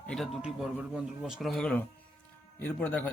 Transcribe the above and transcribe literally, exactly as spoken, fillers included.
এটা দুটি বর্গের উপর অন্তর প্রকাশ করা হয়ে গেল। এরপরে দেখো।